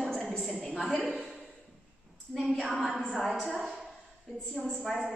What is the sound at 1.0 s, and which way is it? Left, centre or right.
Speech, centre.